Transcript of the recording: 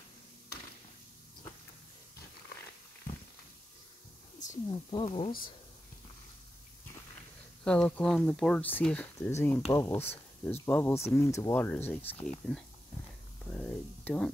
See no bubbles. Gotta look along the board to see if there's any bubbles. If there's bubbles, it means the water is escaping. But I don't